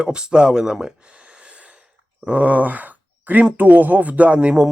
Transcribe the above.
Обставинами. Крім того, в даний момент.